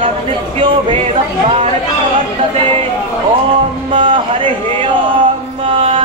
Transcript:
नित्यो वेदवाणि प्रवर्तते। ॐ हरिः ॐ।